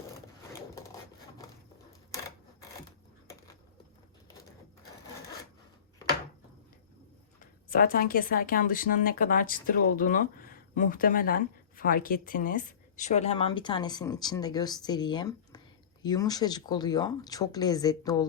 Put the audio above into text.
Zaten keserken dışının ne kadar çıtır olduğunu muhtemelen fark ettiniz. Şöyle hemen bir tanesinin içinde göstereyim. Yumuşacık oluyor. Çok lezzetli oluyor.